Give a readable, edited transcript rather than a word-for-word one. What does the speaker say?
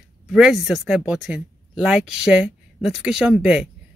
Press the subscribe button, like, share, notification bell.